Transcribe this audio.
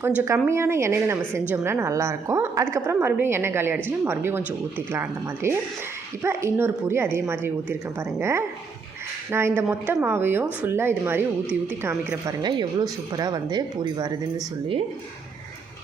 கொஞ்சம் கம்மியான எண்ணெயில் நம்ம செஞ்சோம்னா நல்லாயிருக்கும். அதுக்கப்புறம் மறுபடியும் எண்ணெய் காலி ஆகிடுச்சுன்னா மறுபடியும் கொஞ்சம் ஊற்றிக்கலாம் அந்த மாதிரி. இப்போ இன்னொரு பூரி அதே மாதிரி ஊற்றிருக்கேன் பாருங்கள். நான் இந்த மொத்த மாவையும் ஃபுல்லாக இது மாதிரி ஊற்றி ஊற்றி காமிக்கிறேன் பாருங்கள், எவ்வளோ சூப்பராக வந்து பூரி வருதுன்னு சொல்லி.